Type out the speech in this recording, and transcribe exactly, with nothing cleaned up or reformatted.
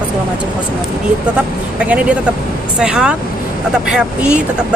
Segala macam kalau semua. Jadi tetap pengennya dia tetap sehat, tetap happy, tetap.